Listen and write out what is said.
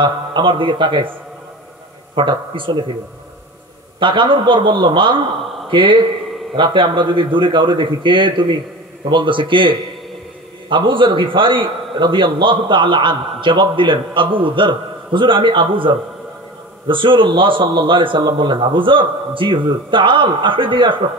আমার দিকে তাকাইছে, হঠাৎ পিছনে ফিরে তাকানোর পর বলল, মান, কে? রাতে আমরা যদি দূরে কাউরে দেখি, কে তুমি? তো বলতেছে কে? আবু যর গিফারি রাদিয়াল্লাহু তাআলা আন জবাব দিলেন, আবু যর। হুজুর আমি আবু যর। রাসূলুল্লাহ সাল্লাল্লাহু আলাইহি সাল্লাম বললেন, আবু যর? জি হুজুর। তাআল, আসো এদিকে আসো।